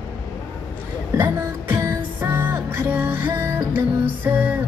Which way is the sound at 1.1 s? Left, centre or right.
Right.